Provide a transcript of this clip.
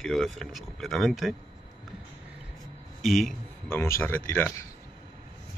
De frenos completamente y vamos a retirar.